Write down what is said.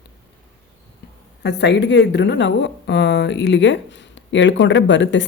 ಅದು ಸೈಡ್ಗೆ ಇದ್ರೂ ನಾವು ಇಲ್ಲಿಗೆ ಎಳ್ಕೊಂಡ್ರೆ ಬರುತ್ತೆ.